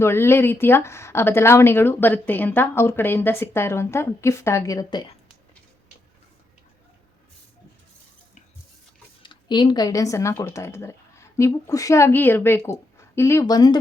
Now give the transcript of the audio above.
ಒಳ್ಳೆ ರೀತಿಯ ಬದಲಾವಣೆಗಳು ಬರುತ್ತೆ ಅಂತ ಅವ್ರ ಕಡೆಯಿಂದ ಸಿಗ್ತಾ ಇರುವಂಥ ಗಿಫ್ಟ್ ಆಗಿರುತ್ತೆ. ಏನು ಗೈಡೆನ್ಸನ್ನು ಕೊಡ್ತಾ ಇದ್ದಾರೆ? ನೀವು ಖುಷಿಯಾಗಿ ಇರಬೇಕು. ಇಲ್ಲಿ ಒಂದು.